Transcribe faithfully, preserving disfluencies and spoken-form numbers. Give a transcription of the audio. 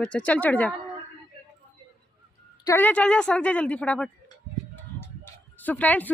बच्चा चल चढ़ जा, चढ़ जा, चढ़ जा, सरक जा जल्दी फटाफट। So friends.